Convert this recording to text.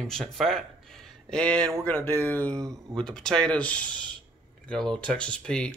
Fat. And we're going to do with the potatoes, got a little Texas Pete.